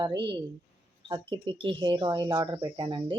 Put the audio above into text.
Hakki Pikki hair oil order పెట్టానండి.